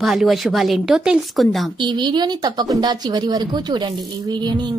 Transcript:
శుభాలు అశుభాలేంటో తెలుసుకుందాం. ఈ వీడియోని తప్పకుండా చివరి వరకు చూడండి. ఈ వీడియోని